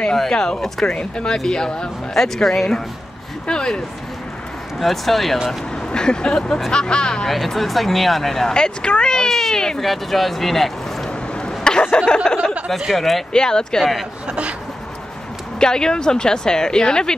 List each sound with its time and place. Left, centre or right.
0.3 s speech: centre
3.4 s vehicle: centre
4.7 s speech: centre
5.9 s vehicle: left
7.2 s speech: centre
8.5 s vehicle: left
9.3 s speech: centre
9.8 s speech: centre
11.1 s a sound: left
11.9 s vehicle: left
12.9 s speech: centre
13.3 s speech: centre
14.2 s a sound: right
15.6 s speech: centre